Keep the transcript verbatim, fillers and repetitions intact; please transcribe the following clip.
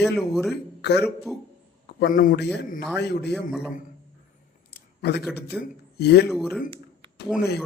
ஏழு ஒரு கருப்பு வண்ணமுடைய நாயுடைய மலம். அதுக்கடுத்து ஏழு ஒரு பூனை.